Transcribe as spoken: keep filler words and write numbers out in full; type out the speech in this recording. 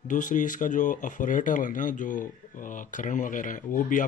दूसरी इसका जो ऑपरेटर है ना, जो करंट वगैरह है, वो भी।